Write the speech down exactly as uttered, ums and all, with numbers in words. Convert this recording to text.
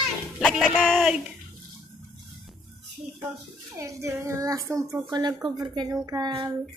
Like, like, like. Chicos, de verdad está un poco loco porque nunca.